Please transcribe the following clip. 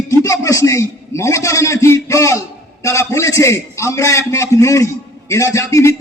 দুটো প্রশ্নেই মমতা ব্যানার্জির দল তারা বলেছে আমরা একমত নই। এরা জাতিভিত্তিক।